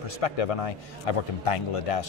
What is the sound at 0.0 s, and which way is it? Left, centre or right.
A man's voice, left.